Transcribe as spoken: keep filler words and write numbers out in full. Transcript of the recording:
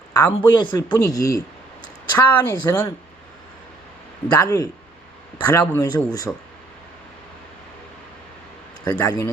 안 보였을 뿐이지 차 안에서는 나를 바라보면서 웃어. 그래서 나중에는.